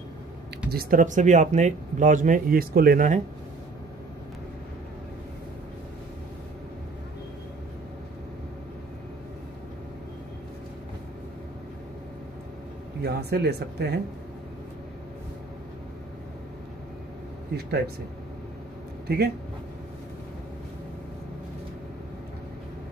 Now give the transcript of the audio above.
जिस तरफ से भी आपने ब्लाउज में ये इसको लेना है। यहाँ से ले सकते हैं इस टाइप से, ठीक है।